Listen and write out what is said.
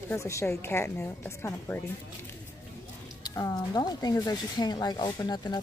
Here's a shade catnip. That's kind of pretty. The only thing is that you can't like open nothing up.